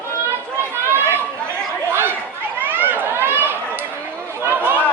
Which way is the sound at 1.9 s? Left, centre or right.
Right.